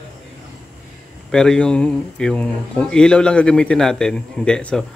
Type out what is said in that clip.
Pero yung kung ilaw lang gagamitin natin, hindi. So,